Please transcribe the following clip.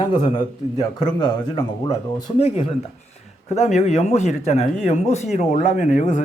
것은 이제 그런가 어지런가 몰라도 수맥이 흐른다. 그 다음에 여기 연못이 이랬잖아요. 이 연못이로 올라면 여기서.